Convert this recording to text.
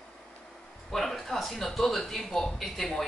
Bueno, pero estaba haciendo todo el tiempo este movimiento.